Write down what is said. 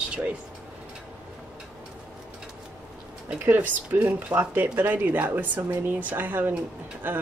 Choice. I could have spoon plopped it, but I do that with so many, so I haven't.